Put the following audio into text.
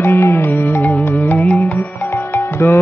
(no speech)